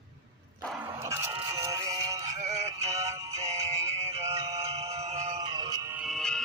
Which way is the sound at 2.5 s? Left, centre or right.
Right.